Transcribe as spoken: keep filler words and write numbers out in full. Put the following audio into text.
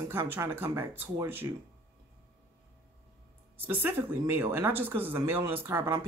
Come trying to come back towards you. Specifically male, and not just because it's a male in this card, but I'm